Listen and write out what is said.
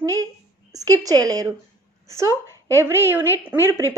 Skip చేయలేరు. So every unit మీరు prepare.